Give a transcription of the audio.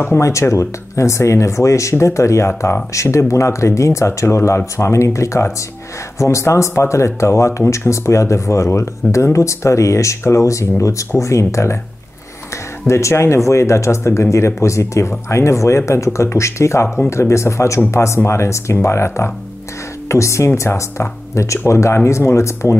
Cum ai cerut, însă e nevoie și de tăria ta și de buna credință a celorlalți oameni implicați. Vom sta în spatele tău atunci când spui adevărul, dându-ți tărie și călăuzindu-ți cuvintele. De ce ai nevoie de această gândire pozitivă? Ai nevoie pentru că tu știi că acum trebuie să faci un pas mare în schimbarea ta. Tu simți asta. Deci organismul îți spune.